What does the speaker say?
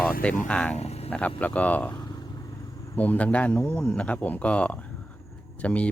เต็มอ่างนะครับ แล้วก็ มุมทางด้านนู้นนะครับ ผมก็ จะมี